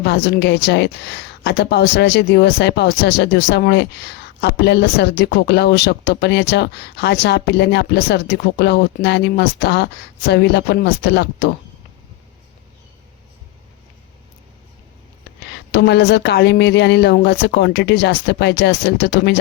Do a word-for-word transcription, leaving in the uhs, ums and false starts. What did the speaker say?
भाजून घ्यायचे आहेत. आता पावसाळ्याचे दिवस आहे, पावसाळ्याच्या दिवसामुळे आपल्याला सर्दी खोकला होऊ शकतो, पण याच्या हा चहा पिल्याने आपला सर्दी खोकला होत नाही आणि मस्त हा चवीला पण मस्त लागतो. तुम्हाला जर काळी मिरी आणि लवंगाचं क्वांटिटी जास्त पाहिजे असेल तर तुम्ही.